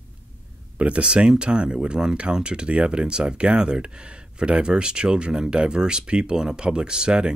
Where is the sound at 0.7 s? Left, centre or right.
Right.